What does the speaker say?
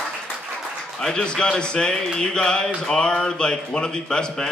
I just gotta say, you guys are like one of the best bands.